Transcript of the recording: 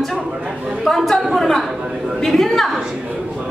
कञ्चनपुरमा विभिन्न।